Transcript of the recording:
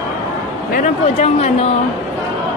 Meron po diyang ano,